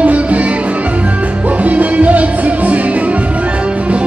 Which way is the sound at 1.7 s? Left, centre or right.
Right.